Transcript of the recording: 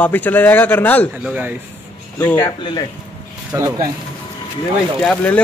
वापिस चला जाएगा करनाल। हेलो गाइस, तो कैप ले ले, चलो ले भाई कैप ले ले।